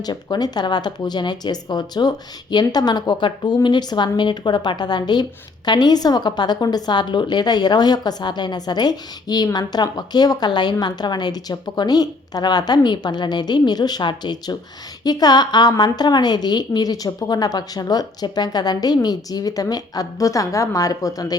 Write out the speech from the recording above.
చెప్పుకొని తర్వాత పూజ అనేది చేసుకోవచ్చు. ఎంత మనకు ఒక 2 minutes 1 minute కూడా పట్టదండి. కనీసం ఒక 11 సార్లు లేదా 21 సార్లు అయినా సరే ఈ మంత్రం ఒకే ఒక లైన్ మంత్రం అనేది చెప్పుకొని తర్వాత మీ పనులు అనేది మీరు స్టార్ట్ చేయొచ్చు. ఇక ఆ మంత్రం అనేది మీరు చెప్పుకున్న పక్షంలో చెప్పాం కదండి, మీ జీవితమే అద్భుతంగా మారిపోతుంది.